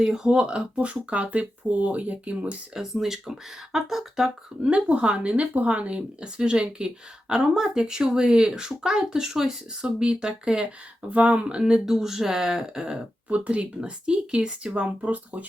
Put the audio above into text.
Його пошукати по якимось знижкам. А так, непоганий, непоганий свіженький аромат. Якщо ви шукаєте щось собі таке, вам не дуже потрібна стійкість, вам просто хочеться.